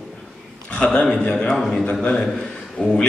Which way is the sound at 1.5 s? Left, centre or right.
Centre.